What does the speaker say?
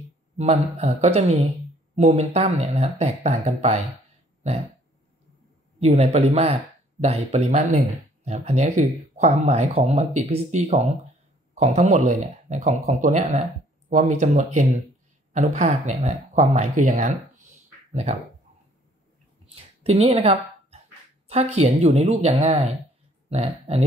มันก็จะมีโมเมนตัมเนี่ยนะแตกต่างกันไป นะ อยู่ในปริมาตรใดปริมาตรหนึ่งนะครับอันนี้ก็คือความหมายของ multiplicity ของทั้งหมดเลยเนี่ยของตัวเนี้ยนะว่ามีจำนวน n อนุภาคเนี่ยนะความหมายคืออย่างนั้น นะครับ ทีนี้นะครับ ถ้าเขียนอยู่ในรูปอย่างง่าย นะอันนี้